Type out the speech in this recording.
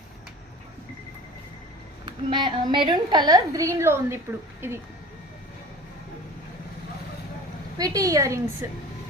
Maroon colour గ్రీన్లో ఉంది ఇప్పుడు ఇది. వీటి ఇయర్ రింగ్స్.